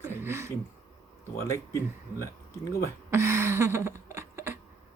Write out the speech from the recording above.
ใครไม่กิน ตัวเล็กกินและกินเข้าไป